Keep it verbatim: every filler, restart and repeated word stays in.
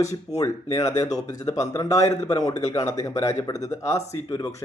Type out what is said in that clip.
പോളിനെയാണ് അദ്ദേഹം തോൽപ്പിച്ചത്. പന്ത്രണ്ടായിരത്തിൽ പരം വോട്ടുകൾക്കാണ് അദ്ദേഹം പരാജയപ്പെടുത്തിയത്. ആ സീറ്റ് ഒരുപക്ഷെ.